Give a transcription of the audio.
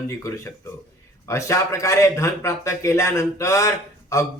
करू शकतो. अशा प्रकारे धन प्राप्त केल्यानंतर.